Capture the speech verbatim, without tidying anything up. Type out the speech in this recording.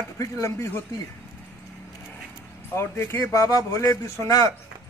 Feet लंबी होती है। और देखिए बाबा भोले विश्वनाथ।